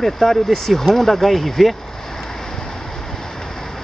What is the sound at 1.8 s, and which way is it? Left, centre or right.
Vehicle, centre.